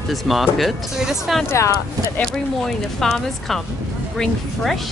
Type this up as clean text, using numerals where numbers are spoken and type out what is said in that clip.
This market. So we just found out that every morning the farmers come, bring fresh